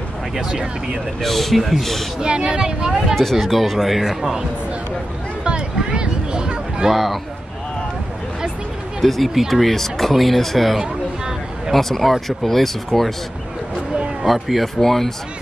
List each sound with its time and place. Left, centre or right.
0.4 s speech: centre
1.2 s speech: centre
2.1 s speech: right
3.2 s speech: centre
5.4 s a sound: right
6.9 s speech: centre
9.0 s speech: centre
10.8 s a sound: centre
11.7 s speech: centre
14.2 s speech: centre
14.8 s speech: centre